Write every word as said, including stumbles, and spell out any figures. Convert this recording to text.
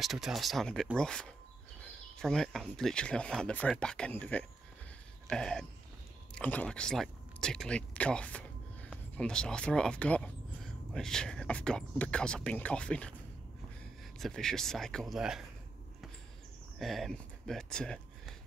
Still sound a bit rough from it. I'm literally on like the very back end of it. Um, I've got like a slight tickly cough from the sore throat I've got, which I've got because I've been coughing. It's a vicious cycle there. Um, but uh,